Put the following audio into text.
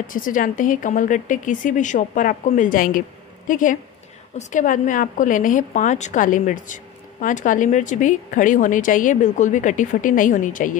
अच्छे से जानते हैं, कमलगट्टे किसी भी शॉप पर आपको मिल जाएंगे, ठीक है। उसके बाद में आपको लेने हैं 5 काली मिर्च। 5 काली मिर्च भी खड़ी होनी चाहिए, बिल्कुल भी कटी फटी नहीं होनी चाहिए।